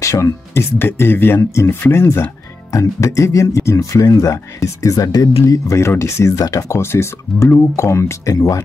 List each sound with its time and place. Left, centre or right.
0.0 s speech: left
5.5 s speech: left